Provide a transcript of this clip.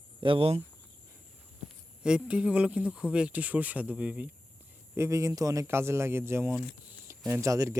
এবং এই পেঁপেগুলো কিন্তু খুবই একটি সুস্বাদু পেঁপে। পেঁপে কিন্তু অনেক কাজে লাগে, যেমন যাদের।